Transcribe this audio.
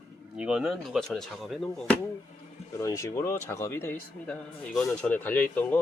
이거는 누가 전에 작업해 놓은 거고, 이런 식으로 작업이 되어 있습니다. 이거는 전에 달려있던 거.